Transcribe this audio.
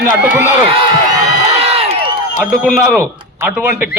అడ్డుకున్నారు. అటువంటి.